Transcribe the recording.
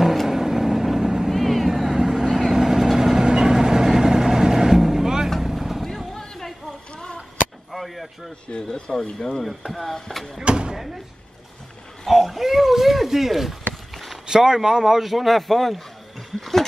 What? We don't want anybody to call the cops. Oh yeah, true. Shit, that's already done. You damaged? Oh hell yeah, it did. Sorry, Mom. I was just wanting to have fun.